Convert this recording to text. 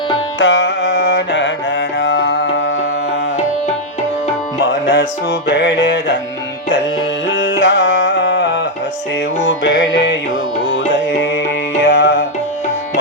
ತಾನನನ. ಮನಸ್ಸು ಬೆಳೆದಂತೆಲ್ಲ ಹಸಿವು ಬೆಳೆಯುವುದಯ್ಯ.